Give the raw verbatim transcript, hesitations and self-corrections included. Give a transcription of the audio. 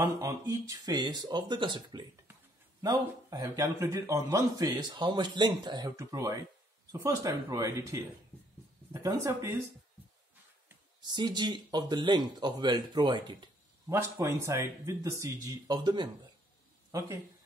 One on each face of the gusset plate. Now I have calculated on one face how much length I have to provide. So first I will provide it here. The concept is C G of the length of weld provided must coincide with the C G of the member. Okay.